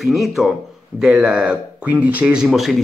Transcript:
Finito del XV-XVI.